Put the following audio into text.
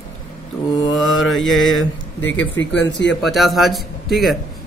तो और ये देखिए फ्रीक्वेंसी है 50 हर्ट्ज, ठीक है।